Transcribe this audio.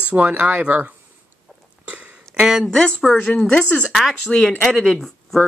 One either. And this version, this is actually an edited